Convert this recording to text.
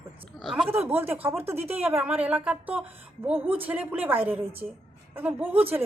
আমাকে তো বলতে, খবর তো দিতেই হবে। আমার এলাকার তো বহু ছেলেপুলে বাইরে রয়েছে, একদম বহু ছেলে।